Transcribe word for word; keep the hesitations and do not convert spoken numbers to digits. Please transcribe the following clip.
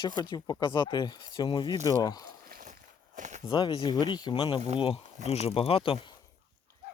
Що хотів показати в цьому відео. Завязі горіхів у мене було дуже багато.